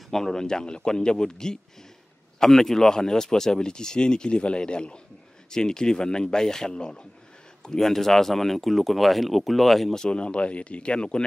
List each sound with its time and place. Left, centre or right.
0.1 s speech: centre
7.8 s speech: centre
9.9 s speech: left